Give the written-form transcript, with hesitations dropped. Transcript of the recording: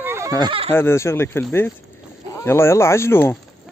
هذا شغلك في البيت. يلا يلا عجلوا.